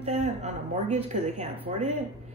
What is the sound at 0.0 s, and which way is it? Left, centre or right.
Speech, right.